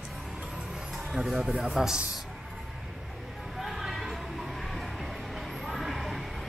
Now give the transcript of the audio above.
Ya, kita dari atas.